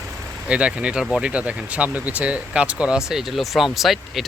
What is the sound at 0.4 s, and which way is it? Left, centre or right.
Speech, centre.